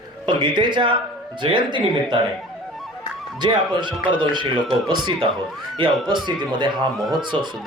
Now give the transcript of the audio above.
पण गीतेच्या जयंती निमित्ताने जे आपण 100-200 लोक उपस्थित आहोत, या उपस्थितीमध्ये हा महोत्सव सुद्धा.